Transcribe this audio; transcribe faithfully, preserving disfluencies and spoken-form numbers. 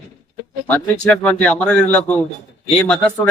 మరణించినటువంటి అమరవీరులకు ఏ మతస్థుడు.